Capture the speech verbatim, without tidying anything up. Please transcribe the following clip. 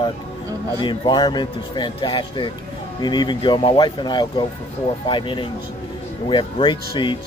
Mm-hmm. Uh, the environment is fantastic. You can even go, my wife and I will go for four or five innings, and we have great seats.